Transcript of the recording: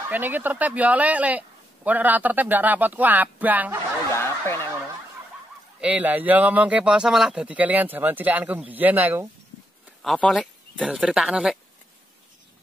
Kene iki tertib ya, Lek, Lek. Kok nek ora tertib ndak rapotku abang. Oh ya apik nek ngono. Eh lah ya ngomongke poso malah dadi kelingan jaman cilikanku mbiyen aku. Apa, Lek? Jal critakno, Lek.